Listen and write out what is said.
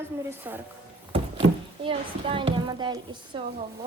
Розмірі 40. І остання модель із цього.